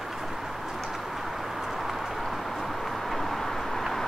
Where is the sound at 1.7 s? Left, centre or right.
Centre.